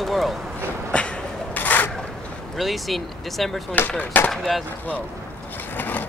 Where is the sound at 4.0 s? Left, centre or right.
Left.